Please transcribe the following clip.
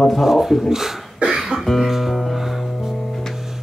War total aufgeregt.